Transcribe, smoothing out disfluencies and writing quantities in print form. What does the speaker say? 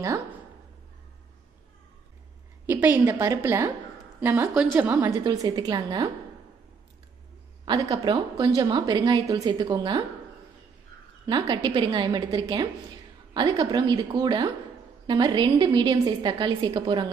இப்போ இந்த பருப்பில் நம்ம கொஞ்சமாக மஞ்சத்தூள் சேர்த்துக்கலாங்க. அதுக்கப்புறம் கொஞ்சமாக பெருங்காயத்தூள் சேர்த்துக்கோங்க. நான் கட்டி பெருங்காயம் எடுத்திருக்கேன். அதுக்கப்புறம் இது கூட நம்ம 2 மீடியம் சைஸ் தக்காளி சேர்க்க போகிறோங்க.